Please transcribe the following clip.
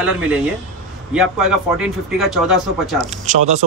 Colour मिलेंगे। ये आपको आएगा 1450 का, 1450।